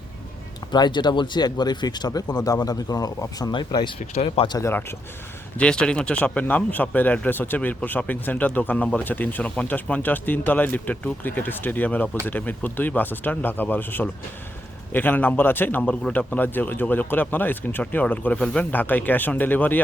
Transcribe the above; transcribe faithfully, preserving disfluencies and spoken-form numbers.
Price যেটা বলছি একবারেই ফিক্সড হবে, কোনো দামাদামি কোনো অপশন নাই। প্রাইস ফিক্সড হবে পাঁচ হাজার আটশো। জে ট্রেডিং হচ্ছে শপের নাম, শপের অ্যাড্রেস হচ্ছে মিরপুর শপিং সেন্টার, দোকান নম্বর হচ্ছে তিনশো পঞ্চাশ পঞ্চাশ, তিনতলায় লিফটের টু, ক্রিকেট স্টেডিয়ামের অপোজিটে, মিরপুর দুই বাস স্ট্যান্ড, ঢাকা বারোশো ষোলো। এখানে নাম্বার আছে, নাম্বারগুলোতে আপনারা যোগাযোগ করে আপনারা স্ক্রিনশট নিয়ে অর্ডার করে ফেলবেন। ঢাকায় cash on delivery.